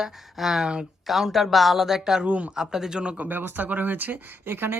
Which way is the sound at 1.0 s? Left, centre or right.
Centre.